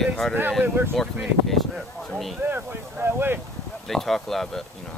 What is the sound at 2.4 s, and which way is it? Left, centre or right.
Speech, right.